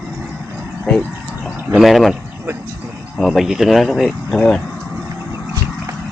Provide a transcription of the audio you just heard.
Kay gamay raman. Oh, budget na lang to kay gamay man.